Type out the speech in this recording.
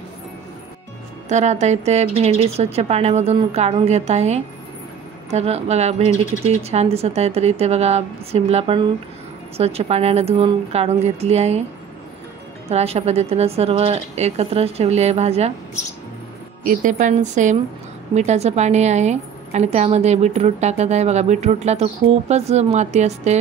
तर आता इथे भेंडी स्वच्छ पाण्यामधून काढून घेत आहे. तर बघा भेंडी किती छान दिसत आहे. तर इथे बघा शिमला पण स्वच्छ पाण्याने धुवून काढून घेतली आहे. तर अशा पद्धतीनं सर्व एकत्रच ठेवली आहे भाज्या. इथे पण सेम मिठाचं पाणी आहे आणि त्यामध्ये बीटरूट टाकत आहे. बघा बीटरूटला तर खूपच माती असते.